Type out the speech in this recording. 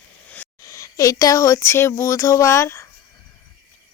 এটা হচ্ছে বুধবার।